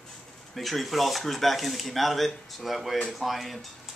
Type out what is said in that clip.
Make sure you put all the screws back in that came out of it, so that way the client